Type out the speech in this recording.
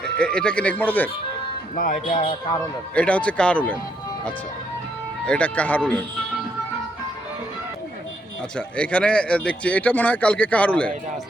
এটা কি নেকমরদের? না, এটা কারলের। এটা হচ্ছে কাহারোলের। আচ্ছা, এটা কাহারোলের। আচ্ছা, এখানে দেখছি এটা মনে হয় কালকে কাহারোলের। এটা।